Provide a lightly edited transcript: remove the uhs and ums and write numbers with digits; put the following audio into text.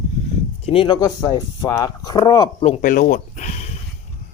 ทีนี้เราก็ใส่ฝาครอบลงไปโลด